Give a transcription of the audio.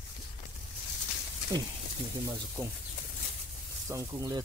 Hi hi ma zukung. Changkung le.